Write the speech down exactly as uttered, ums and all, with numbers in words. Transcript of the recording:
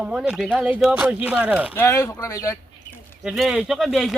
મને ભેગા લઈ જવા પડશે મારે. લે, લે, છોકરા બે જાય. એટલે એ શું કે બે.